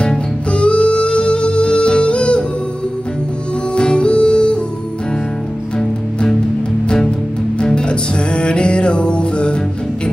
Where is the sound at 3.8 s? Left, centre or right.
Left.